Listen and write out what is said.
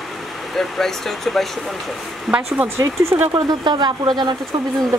এটার প্রাইসটা হচ্ছে 2250। 2250। একটু সোজা করে ধরতে হবে, আপুরা যেন একটা ছবি তুলতে।